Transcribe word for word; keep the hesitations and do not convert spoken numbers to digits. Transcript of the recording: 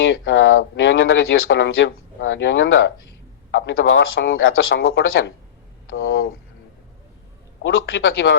আহ, নিরঞ্জন দাকে জিজ্ঞেস করলাম যে আহ, নিরঞ্জন দা, আপনি তো বাবার সঙ্গে এত সঙ্গ করেছেন, তো গুরু কৃপা কিভাবে?